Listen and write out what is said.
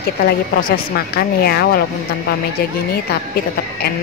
Kita lagi proses makan ya, walaupun tanpa meja gini tapi tetap enak.